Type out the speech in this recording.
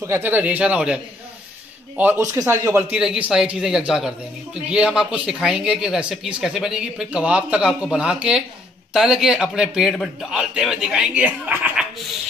तो कहते हैं ना रेशा ना हो जाए, और उसके साथ ये उबलती रहेगी, सारी चीज़ें यकजा कर देंगे। तो ये हम आपको सिखाएंगे कि रेसिपीज़ कैसे बनेगी, फिर कबाब तक आपको बना के तल के अपने पेट में डालते हुए दिखाएंगे।